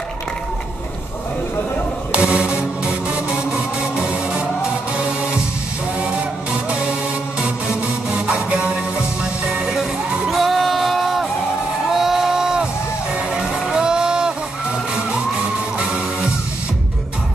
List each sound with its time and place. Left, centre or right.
2.1 s music: right
9.8 s music: centre
11.9 s a sound: centre